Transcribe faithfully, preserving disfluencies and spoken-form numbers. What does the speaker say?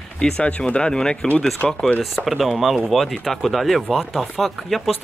I sad ćemo da radimo neke lude skokove, da se sprdamo malo u vodi i tako dalje. What the fuck, ja postao.